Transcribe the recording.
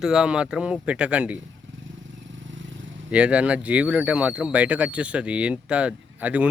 మాత్రం పెట్టకండి. ఏదన్నా జీవులు ఉంటే మాత్రం బయటకు వచ్చేస్తుంది. ఎంత అది.